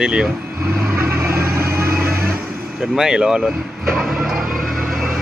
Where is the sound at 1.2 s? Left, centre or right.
Right.